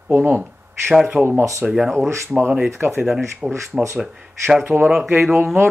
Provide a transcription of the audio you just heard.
Onun şərt olması, yəni oruç tutmağın, etikaf edənin oruç tutması şərt olaraq qeyd olunur.